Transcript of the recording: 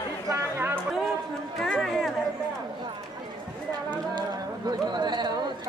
Phone कहाँ राख्यो होला?